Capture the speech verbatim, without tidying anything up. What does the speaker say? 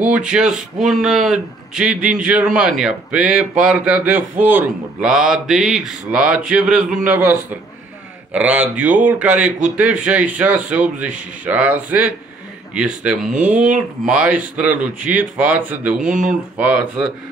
Cu ce spun cei din Germania, pe partea de forumuri, la A D X, la ce vreți dumneavoastră. Radioul care e cu T F șaizeci și șase optzeci și șase este mult mai strălucit față de unul față